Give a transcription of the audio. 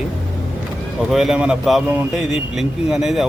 ఒకవేళ ఏమైనా ప్రాబ్లం ఉంటే ఇది బ్లింకింగ్ అనేది.